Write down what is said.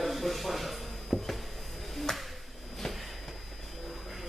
Больше.